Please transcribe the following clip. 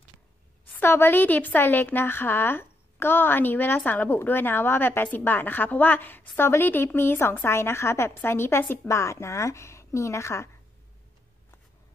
สตรอเบอรี่ dip ไซส์เล็กนะคะ ก็อันนี้เวลาสั่งระบุด้วยนะว่าแบบ 80 บาทนะคะ เพราะว่าสตรอเบอรี่ dip มี 2 ไซส์นะคะ แบบไซส์นี้ 80 บาทนะ นี่นะคะ